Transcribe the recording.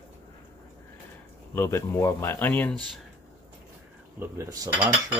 A little bit more of my onions, a little bit of cilantro.